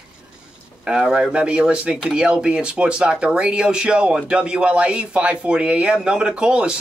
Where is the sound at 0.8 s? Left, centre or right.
Centre.